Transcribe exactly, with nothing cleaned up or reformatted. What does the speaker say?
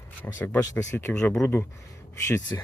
Ось як бачите, скільки вже бруду в щітці.